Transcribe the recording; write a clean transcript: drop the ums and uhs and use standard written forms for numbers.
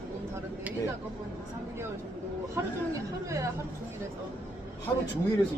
조금 다른데 네. 이 작업은 2, 3개월 정도 하루 종일 하루에 하루 종일 해서 하루 종일 해서.